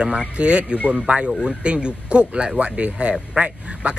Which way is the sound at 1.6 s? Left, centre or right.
Right.